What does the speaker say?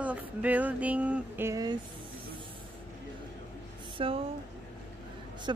Of building is so.